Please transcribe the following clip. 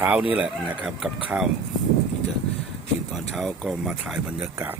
ช้านี้แหละนะครับ กับข้าว ที่จะกินตอนเช้าก็มาถ่ายบรรยากาศ